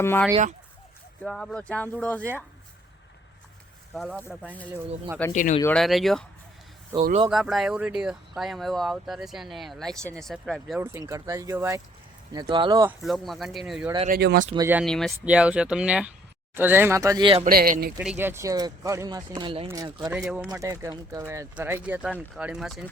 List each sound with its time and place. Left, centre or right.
0.0 s speech: centre
3.9 s speech: centre
5.3 s speech: left
5.6 s speech: centre
7.0 s speech: right
7.3 s speech: centre; by 12.9 s right
13.0 s speech: centre
14.1 s speech: right
14.5 s speech: centre
14.8 s speech: centre
17.4 s speech: right
17.9 s speech: centre